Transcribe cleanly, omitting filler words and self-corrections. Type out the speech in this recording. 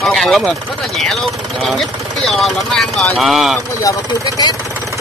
Nó ăn lắm hả? Rất là nhẹ luôn, chỉ cần nhích cái giò là nó ăn rồi. Không bao giờ mà kêu cái két.